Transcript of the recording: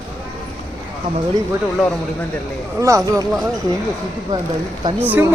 நம்ம வெளியே போயிட்டு உள்ளே வர முடியுமான்னு தெரியலையே. இல்லை, அது வரலாம். எங்கே சுற்றி அந்த தண்ணி.